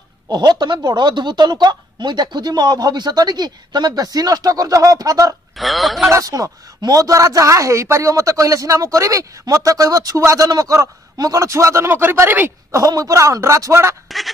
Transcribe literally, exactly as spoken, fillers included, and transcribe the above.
ଓହୋ, ତମେ ବଡ ଅଦ୍ଭୁତ ଲୋକ। ମୁଇଁ ଦେଖୁଛି ମୋ ଭବିଷ୍ୟତ ଟିକେ ତମେ ବେଶୀ ନଷ୍ଟ କରୁଛ। ହୋ ଫାଦର, କଥାଟା ଶୁଣ। ମୋ ଦ୍ୱାରା ଯାହା ହେଇପାରିବ ମତେ କହିଲେ ସିନା ମୁଁ କରିବି। ମତେ କହିବ ଛୁଆ ଜନ୍ମ କର, ମୁଁ କଣ ଛୁଆ ଜନ୍ମ କରିପାରିବି? ଓହୋ, ମୁଇଁ ପୁରା ଅଣ୍ଡ୍ରା ଛୁଆଟା।